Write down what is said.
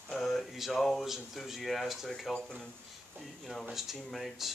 He's always enthusiastic, helping his teammates.